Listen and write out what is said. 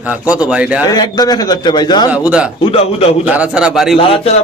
হ্যাঁ, কত ভাই এটা? এই একদম 1000 টাকা ভাই জান। হুদা, হুদা। হুদা হুদা হুদা। লারা ছাড়া বাড়ি। লারা ছাড়া।